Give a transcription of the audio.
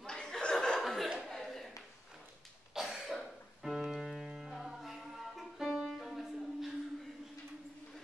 Okay. Don't mess it up.